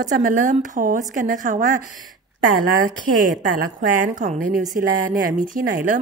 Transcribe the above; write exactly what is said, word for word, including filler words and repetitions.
ก็จะมาเริ่มโพสต์กันนะคะว่า แต่ละเขตแต่ละแคว้นของในนิวซีแลนด์เนี่ยมีที่ไหนเริ่ม